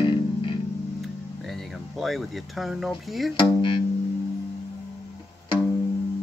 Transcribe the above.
Then you can play with your tone knob here.